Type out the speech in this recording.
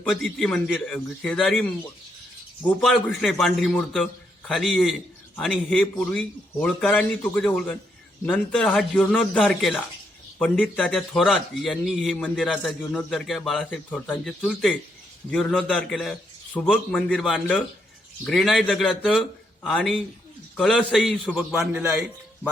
गणपतीचे मंदिर शेजारी गोपाळकृष्ण आहे, पांढरी मूर्त खाली ये. आणि हे पूर्वी होळकरांनी तुकोजी होळकर नंतर हा जीर्णोद्धार केला. पंडित तात्या थोरात यांनी हे मंदिराचा जीर्णोद्धार केला. बाळासाहेब थोरातांचे चुलते जीर्णोद्धार केला. सुबक मंदिर बांधलं ग्रेनाईट दगडाचं आणि कळसही सुबक बांधलेला आहे.